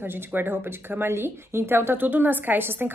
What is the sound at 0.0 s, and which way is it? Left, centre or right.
Speech, right.